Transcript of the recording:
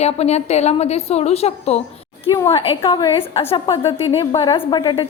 आपण या तेलामध्ये सोडू शकतो किंवा एका वेळेस अशा पद्धतीने बऱ्याच बटाट्याच्या.